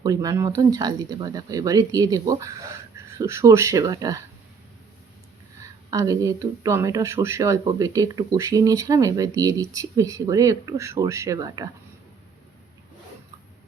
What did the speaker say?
পরিমাণ মতন ঝাল দিতে পারো। দেখো এবারে দিয়ে দেবো সর্ষে বাটা। আগে যেহেতু টমেটো সর্ষে অল্প বেটে একটু কষিয়ে নিয়েছিলাম, এবার দিয়ে দিচ্ছি বেশি করে একটু সর্ষে বাটা।